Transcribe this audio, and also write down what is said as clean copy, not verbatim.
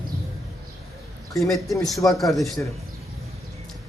Kıymetli Müslüman kardeşlerim.